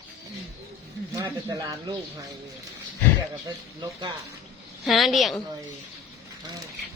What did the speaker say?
มาแต่ตลาดลูกให้ อยากไปโลกา หาเลี้ยง ซอย